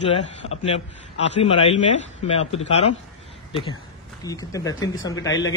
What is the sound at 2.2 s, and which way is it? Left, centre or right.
Speech, centre.